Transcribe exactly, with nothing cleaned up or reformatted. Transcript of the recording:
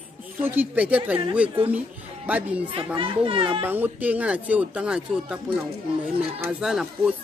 Soki peut-être liwa ekomi, babimisa bambongo na bango te. Nga na tie otanga na tie ota mpona kokunda ye, mais aza na posa.